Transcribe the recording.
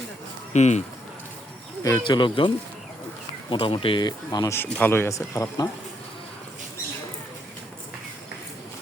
এই হচ্ছে লোকজন, মোটামুটি মানুষ ভালোই আছে, খারাপ না।